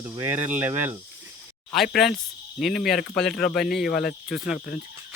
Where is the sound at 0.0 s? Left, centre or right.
Centre.